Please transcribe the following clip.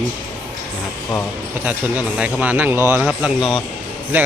นะครับก็ประชาชนก็หลั่งไหลเข้ามานั่งรอนะครับนั่งรอแรก